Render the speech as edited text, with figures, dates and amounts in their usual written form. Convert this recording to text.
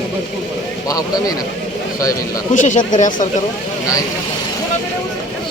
भाव कमी ना सोयाबीनला. खुश आहे शेतकरी आज सरकारवर? नाही.